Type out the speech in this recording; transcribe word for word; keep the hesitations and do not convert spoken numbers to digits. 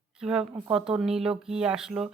কীভাবে কত নিল, কী আসলো।